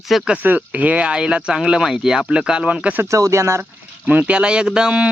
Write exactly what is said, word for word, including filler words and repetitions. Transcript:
कसं हे आईला चांगलं माहिती आहे. आपलं कालवण कसं चव देणार, मग त्याला एकदम.